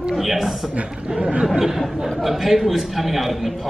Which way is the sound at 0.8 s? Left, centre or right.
Right.